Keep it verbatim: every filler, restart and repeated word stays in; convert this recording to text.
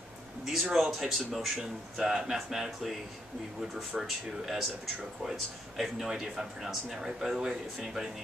These are all types of motion that mathematically we would refer to as epitrochoids. I have no idea if I'm pronouncing that right, by the way. If anybody in the